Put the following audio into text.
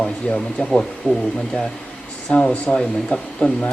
เหี่ยว มันจะหดหู่มันจะเศร้าสร้อยเหมือนกับต้นไม้